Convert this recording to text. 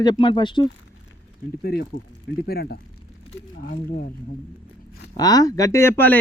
చెప్పమని ఫస్ట్. ఇంటి పేరు చెప్పు. ఇంటి పేరు అంట. గట్టిగా చెప్పాలి.